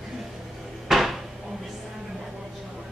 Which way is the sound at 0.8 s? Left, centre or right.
Centre.